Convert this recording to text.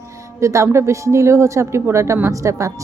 তো দামটা বেশি নিলেও হচ্ছে আপনি পোড়াটা মাছটা পাচ্ছেন।